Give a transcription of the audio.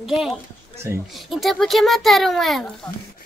Ninguém? Sim. Então por que mataram ela?